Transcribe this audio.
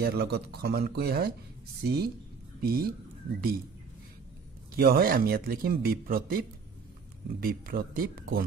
ইয়াৰ লগত সমানকৈ হয় CPD। কিয় হয়? আমি ইয়াত লিখিম বিপ্ৰতীপ কোণ।